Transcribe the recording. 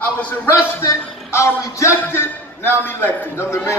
I was arrested, I rejected, now I'm elected. I'm the mayor.